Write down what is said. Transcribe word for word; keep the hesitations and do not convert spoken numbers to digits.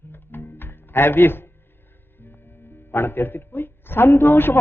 Have this. பணத்தை எடுத்துட்டு போய் சந்தோஷமா.